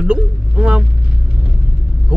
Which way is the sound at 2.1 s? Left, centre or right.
Right.